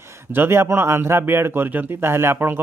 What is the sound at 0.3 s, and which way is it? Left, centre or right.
Speech, right.